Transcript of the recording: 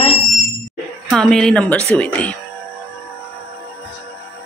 हाँ, मेरे नंबर से हुई थी।